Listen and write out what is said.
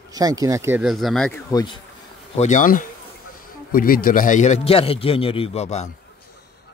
Senki ne kérdezze meg, hogy hogyan. Úgy vidd el a helyére. Gyere, gyönyörű babám!